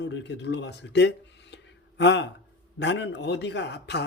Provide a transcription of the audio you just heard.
이렇게 눌러봤을 때, 아, 나는 어디가 아파.